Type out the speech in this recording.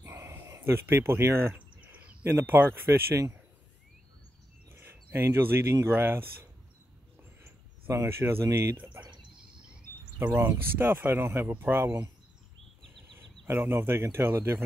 There's people here in the park fishing. Angel's eating grass. As long as she doesn't eat the wrong stuff, I don't have a problem. I don't know if they can tell the difference.